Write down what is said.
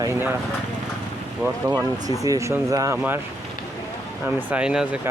চাই না, বর্তমান সিচুয়েশন যা আমার, আমি চাই না যে।